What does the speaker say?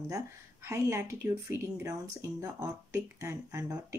The high latitude feeding grounds in the Arctic and Antarctic.